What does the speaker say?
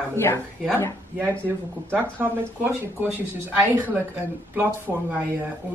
Ja? Ja. Jij hebt heel veel contact gehad met Kosh. En Kosh is dus eigenlijk een platform waar je